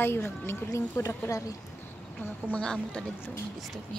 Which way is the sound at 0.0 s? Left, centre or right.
Left.